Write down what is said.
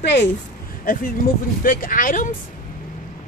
Space. If you're moving big items.